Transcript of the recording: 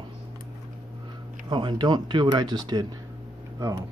Oh, and don't do what I just did. Oh.